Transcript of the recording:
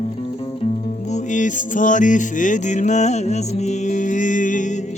Bu iz tarif edilmezmiş.